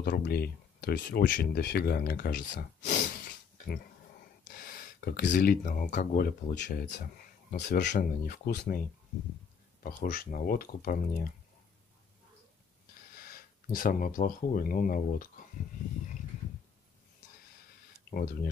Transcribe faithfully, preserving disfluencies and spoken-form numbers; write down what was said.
Рублей. То есть очень дофига, мне кажется. Как из элитного алкоголя получается. Но совершенно невкусный. Похож на водку по мне. Не самую плохую, но на водку. Вот внешний.